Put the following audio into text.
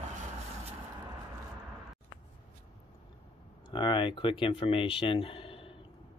Alright, quick information.